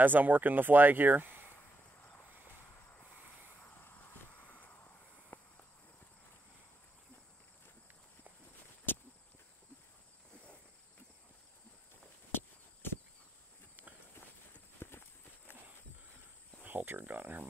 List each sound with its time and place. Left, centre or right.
0.0 s speech: right
3.8 s a sound: left
12.3 s walk: left
14.8 s clip-clop: left
16.6 s cricket: right